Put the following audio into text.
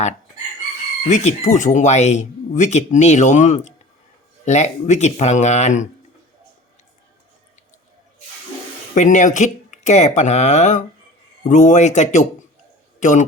ด วิกฤตผู้สูงวัย วิกฤตหนี้ล้ม และวิกฤตพลังงาน เป็นแนวคิดแก้ปัญหา รวยกระจุก จน